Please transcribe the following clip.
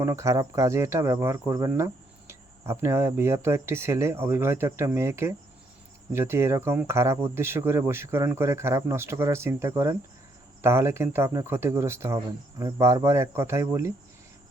কোনো খারাপ কাজে এটা ব্যবহার করবেন না। আপনি বিয়াত একটি ছেলে, অবিবাহিত একটা মেয়েকে যদি এরকম খারাপ উদ্দেশ্য করে বশীকরণ করে খারাপ নষ্ট করার চিন্তা করেন, তাহলে কিন্তু আপনি ক্ষতিগ্রস্ত হবেন। আমি বারবার এক কথাই বলি।